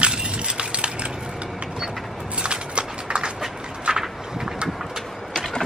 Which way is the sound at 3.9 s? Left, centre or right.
Right.